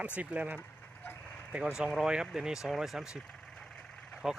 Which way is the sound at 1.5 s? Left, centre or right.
Centre.